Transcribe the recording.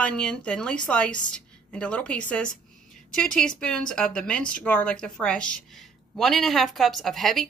Onion, thinly sliced into little pieces, 2 teaspoons of the minced garlic, the fresh, 1.5 cups of heavy